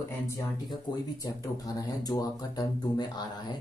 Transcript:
NCERT का कोई भी चैप्टर उठाना है जो आपका टर्म 2 में आ रहा है।